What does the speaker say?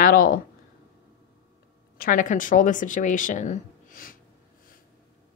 Battle, trying to control the situation.